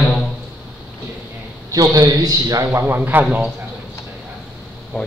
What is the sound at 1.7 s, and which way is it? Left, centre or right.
A man's voice, right.